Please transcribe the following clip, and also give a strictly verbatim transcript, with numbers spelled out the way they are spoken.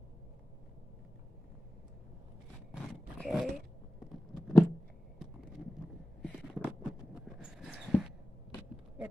Okay.